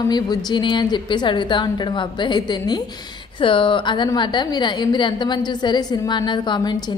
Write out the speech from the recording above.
మీ బుజ్జిని అని చెప్పేసి అడుగుతూ ఉంటాడు మా అబ్బాయి అయితేని. సో అదనమాట. మీరు ఎంతమంది చూసారు ఈ సినిమా అన్నది కామెంట్ చేయండి.